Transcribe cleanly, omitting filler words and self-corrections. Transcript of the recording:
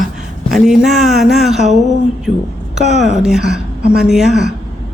อันนี้หน้าเขาอยู่ก็เนี่ยค่ะ ประมาณนี้ค่ะ